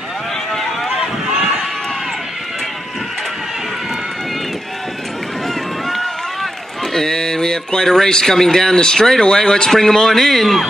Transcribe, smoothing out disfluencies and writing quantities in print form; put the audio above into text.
And we have quite a race coming down the straightaway. Let's bring them on in.